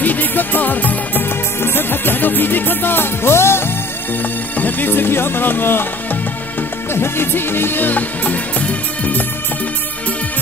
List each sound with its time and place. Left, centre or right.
0.0 s music: left
4.2 s speech: left
6.9 s music: left